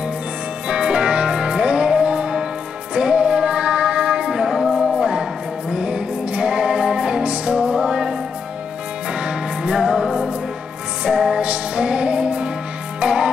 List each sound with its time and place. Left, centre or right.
0.7 s music: right
4.3 s music: centre
5.1 s music: right